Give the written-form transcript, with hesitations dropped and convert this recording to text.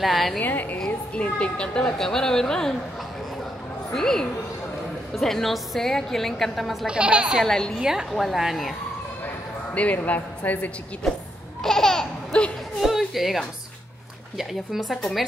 La Ania es... Le te encanta la cámara, ¿verdad? Sí. O sea, no sé a quién le encanta más la cámara, si a la Lía o a la Ania. De verdad, o sea, desde chiquita. Uy, ya llegamos. Ya fuimos a comer.